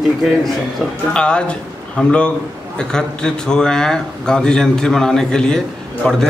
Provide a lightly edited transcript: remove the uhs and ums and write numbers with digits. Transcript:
के इस अवसर पर आज हम लोग एकत्रित हुए हैं गांधी जयंती मनाने के लिए। प्रदेश।